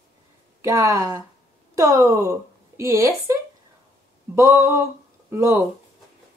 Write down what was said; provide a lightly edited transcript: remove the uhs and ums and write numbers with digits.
Gato. E esse? Bolo.